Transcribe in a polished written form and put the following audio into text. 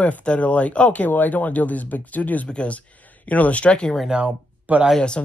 That are like, okay, well, I don't want to deal with these big studios because, you know, they're striking right now, but I have something.